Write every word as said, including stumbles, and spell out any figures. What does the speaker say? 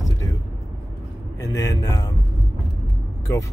To do, and then um, go for.